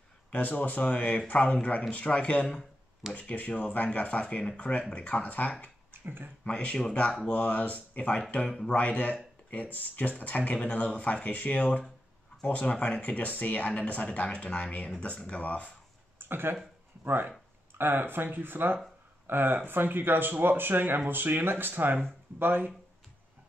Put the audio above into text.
There's also Prowling Dragon Striking, which gives your Vanguard 5k and a crit, but it can't attack. Okay. My issue with that was if I don't ride it, it's just a 10k vanilla with a 5k shield. Also, my opponent could just see it and then decide to damage deny me, and it doesn't go off. Okay, right. Thank you for that. Thank you guys for watching, and we'll see you next time. Bye.